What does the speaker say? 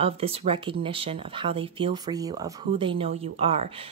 of this recognition of how they feel for you, of who they know you are.